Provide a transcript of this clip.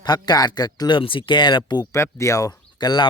ผักกาดก็เริ่มสิแก่แล้ว ปลูกแป๊บเดียวกะหล่